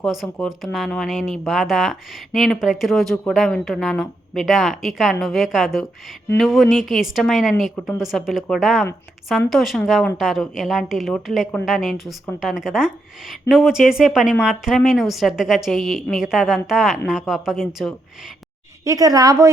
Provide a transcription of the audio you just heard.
కోసం కోరుతున్నాను అనే నీ బాధ నేను ప్రతిరోజు కూడా వింటున్నాను. బిడ్డ, ఇక నువ్వే కాదు, నువ్వు నీకు ఇష్టమైన నీ కుటుంబ సభ్యులు కూడా సంతోషంగా ఉంటారు. ఎలాంటి లోటు లేకుండా నేను చూసుకుంటాను కదా. నువ్వు చేసే పని మాత్రమే నువ్వు శ్రద్ధగా చెయ్యి, మిగతాదంతా నాకు అప్పగించు. ఇక రాబోయే